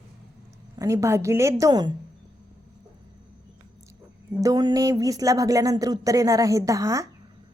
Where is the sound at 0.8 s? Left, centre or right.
Centre.